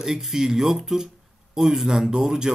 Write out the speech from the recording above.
Ek fiil yoktur. O yüzden doğru cevap.